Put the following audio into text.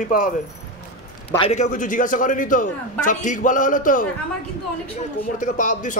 কৃপা হবে। বাইরে কেউ কিছু জিজ্ঞাসা করেনি তো? সব ঠিক বলা হলো তো? আমার কিন্তু অনেক সমস্যা। কোমর থেকে পা অব্দি।